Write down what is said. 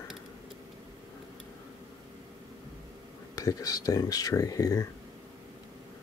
Pick is standing straight here.